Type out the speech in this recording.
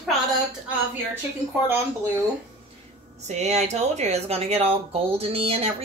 Product of your chicken cordon bleu. See, I told you it's gonna get all goldeny and everything.